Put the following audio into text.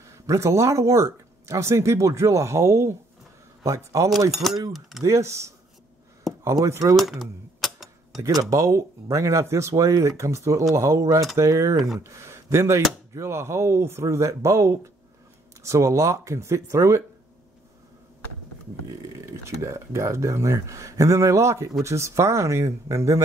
But it's a lot of work. I've seen people drill a hole like all the way through this, all the way through it, and they get a bolt, bring it out this way, it comes through a little hole right there, and then they drill a hole through that bolt so a lock can fit through it. Yeah, get you that guys down there. And then they lock it, which is fine. I mean, and then